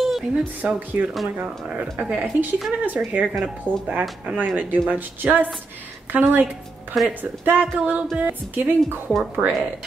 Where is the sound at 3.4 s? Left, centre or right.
Right.